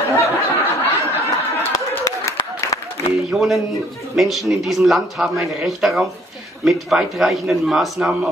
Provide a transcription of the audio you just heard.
Millionen Menschen in diesem Land haben ein Recht darauf, mit weitreichenden Maßnahmen.